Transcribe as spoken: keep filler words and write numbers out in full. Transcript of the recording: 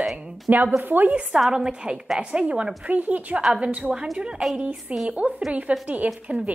Now, before you start on the cake batter, you want to preheat your oven to one hundred eighty C or three fifty F.